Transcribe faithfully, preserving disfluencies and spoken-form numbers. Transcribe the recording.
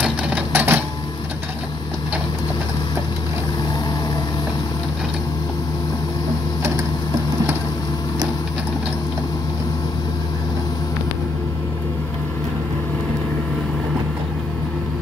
(no speech)